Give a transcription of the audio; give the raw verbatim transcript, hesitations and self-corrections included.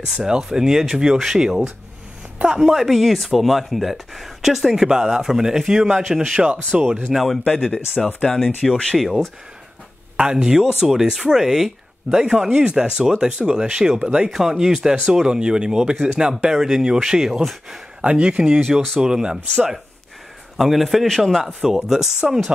Itself in the edge of your shield, that might be useful, mightn't it? Just think about that for a minute. If you imagine a sharp sword has now embedded itself down into your shield, and your sword is free, they can't use their sword, they've still got their shield, but they can't use their sword on you anymore because it's now buried in your shield, and you can use your sword on them. So, I'm gonna finish on that thought that sometimes